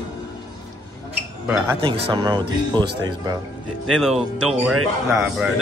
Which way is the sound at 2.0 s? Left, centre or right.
Centre.